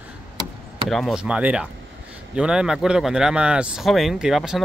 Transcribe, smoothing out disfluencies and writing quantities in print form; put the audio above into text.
Pero vamos, madera. Yo una vez me acuerdo cuando era más joven que iba pasando